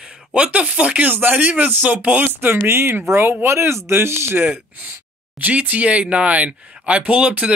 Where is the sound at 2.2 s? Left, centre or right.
Right.